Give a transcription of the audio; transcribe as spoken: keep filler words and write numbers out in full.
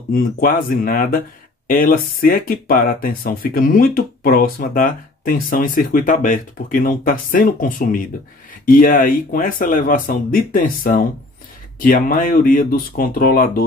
quase nada, ela se equipara à tensão, fica muito próxima da tensão em circuito aberto, porque não está sendo consumida. E aí, com essa elevação de tensão, que a maioria dos controladores